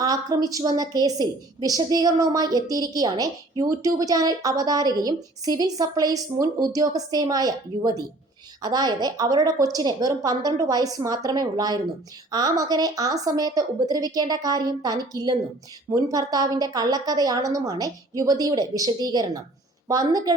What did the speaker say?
ആക്രമിച്ചുവെന്ന കേസിൽ വിശദീകരണവുമായി എത്തിയിരിക്കുകയാണ് യൂട്യൂബ് ചാനൽ അവതാരകയും സിവിൽ സപ്ലൈസ് മുൻ ഉദ്യോഗസ്ഥയുമായ യുവതി. അതായത് അവരുടെ കൊച്ചിന് വെറും 12 വയസ്സ് മാത്രമേ ഉള്ളായിരുന്നു. ആ മകനെ ആ സമയത്ത് ഉപദ്രവിക്കേണ്ട കാര്യം തനിക്കില്ലെന്നും മുൻ ഭർത്താവിന്റെ കള്ളക്കഥയാണെന്നുമാണ് യുവതിയുടെ വിശദീകരണം. വന്നു.